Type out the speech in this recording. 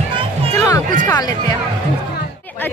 चलो हाँ, कुछ खा लेते हैं।